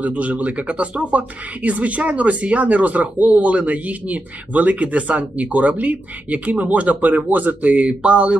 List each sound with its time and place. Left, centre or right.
0.0 s speech: right